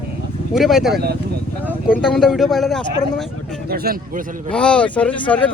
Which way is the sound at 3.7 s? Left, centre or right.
Right.